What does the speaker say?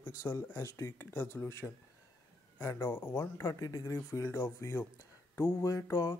Megapixel HD resolution and a 130-degree field of view. Two-way talk.